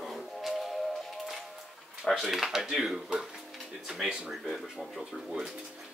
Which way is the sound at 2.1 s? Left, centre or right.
Centre.